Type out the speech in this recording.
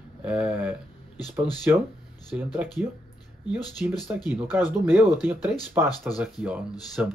Expansão, você entra aqui, ó, e os timbres estão aqui. No caso do meu, eu tenho três pastas aqui, ó, no sample.